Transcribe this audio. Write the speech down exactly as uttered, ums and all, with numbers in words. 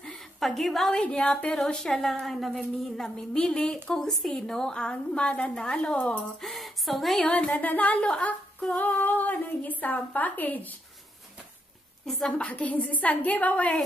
Pag-giveaway niya, pero siya lang ang namimi- namimili kung sino ang mananalo. So ngayon, nananalo ako ng isang package. Isang package, isang giveaway.